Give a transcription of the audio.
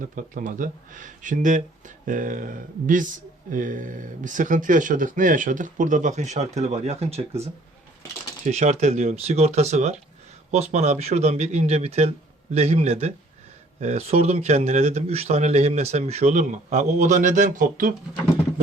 Patlamadı. Şimdi biz bir sıkıntı yaşadık. Ne yaşadık? Burada bakın şarteli var. Yakın çek kızım. Şey şartel diyorum. Sigortası var. Osman abi şuradan bir ince bir tel lehimledi. Sordum kendine, dedim 3 tane lehimlesem bir şey olur mu? Ha, o da neden koptu?